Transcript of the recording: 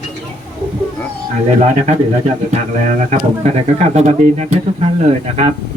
เรียบร้อยนะครับเดี๋ยวเราจะเดินทางแล้วนะครับ ผมก็ได้ก็กราบสวัสดีนะทุกท่านเลยนะครับ